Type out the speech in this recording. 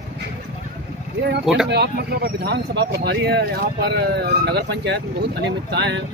ये आप मतलब विधानसभा प्रभारी है, यहाँ पर नगर पंचायत में बहुत अनियमितताएं हैं।